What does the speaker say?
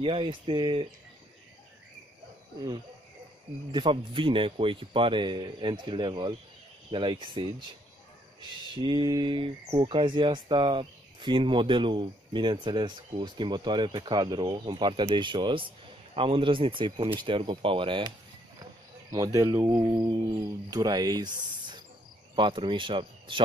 Ea este, de fapt vine cu o echipare entry level de la Exige și cu ocazia asta, fiind modelul, bineînțeles, cu schimbătoare pe cadru în partea de jos, am îndrăznit să-i pun niște Ergo Power, modelul Dura Ace.